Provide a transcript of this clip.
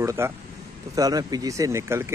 Road का। तो फिलहाल मैं पीजी से निकल के।